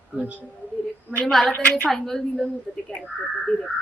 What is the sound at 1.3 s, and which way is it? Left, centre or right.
Speech, centre.